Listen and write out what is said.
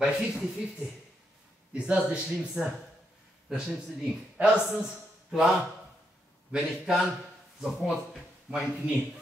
Bei 50-50 ist das das schlimmste Ding. Erstens, klar, wenn ich kann, sofort mein Knie.